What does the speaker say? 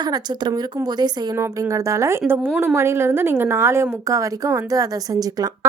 நட்சத்திரம் இருக்கும்போதே செய்யணும் அப்படிங்கிறதால இந்த 3 மணிலேருந்து நீங்கள் 4:45 வரைக்கும் வந்து அதை செஞ்சுக்கலாம்.